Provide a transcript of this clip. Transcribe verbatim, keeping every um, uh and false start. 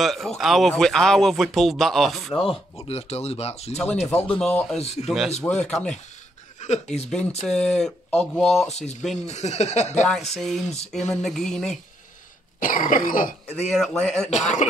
How have we? How have we pulled that off? No. What did I tell you about season? Telling you, Voldemort has done Yeah. his work, hasn't he? He's been to Hogwarts, he's been behind scenes, him and Nagini. He's been there at late at night.